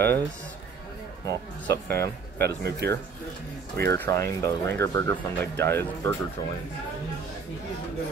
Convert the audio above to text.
Guys, well, sup fam, Fat has moved here. We are trying the Ringer Burger from the Guy's Burger Joint.